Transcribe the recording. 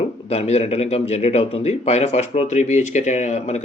దాని మీద rental income generate అవుతుంది. పైన first floor 3 BHK మనకి.